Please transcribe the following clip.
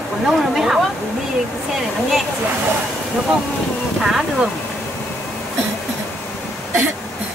Còn lâu nó mới hỏng vì đi cái xe này nó nhẹ chị ạ, nó không phá đường.